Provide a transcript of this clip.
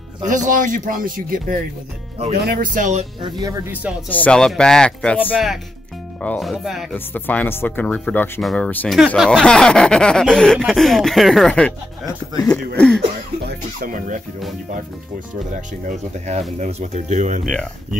Just as long as you promise you get buried with it. Oh, don't ever sell it, or if you ever do sell it, sell it back. Sell it back. Well, it's the finest looking reproduction I've ever seen. So. Right. That's the thing too. When you buy from someone reputable and you buy from a toy store that actually knows what they have and knows what they're doing. Yeah.